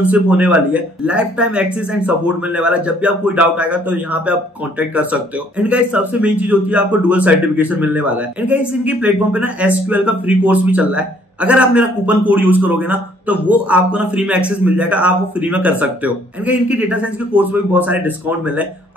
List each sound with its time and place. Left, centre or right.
0.0 s speech: centre